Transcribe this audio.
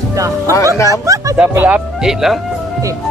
Dah. Ah, enam. Double up, 8 lah.